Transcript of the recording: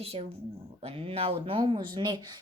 На одному з них.